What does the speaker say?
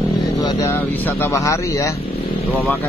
Itu ada wisata bahari ya, rumah makan.